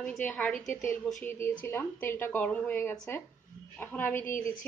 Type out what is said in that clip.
আমি যে হাঁড়িতে তেল বসিয়ে দিয়েছিলাম, তেলটা গরম হয়ে গেছে। এখন আমি দিয়ে দিচ্ছি।